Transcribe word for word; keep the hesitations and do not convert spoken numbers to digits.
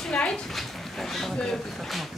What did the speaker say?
Tonight.